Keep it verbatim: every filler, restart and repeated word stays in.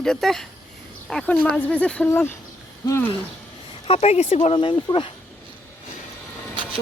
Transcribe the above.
ভিডিওতে এখন মাছ ভেজে ফেললাম। হুম। হাঁপাই গেছি গরমে আমি পুরো।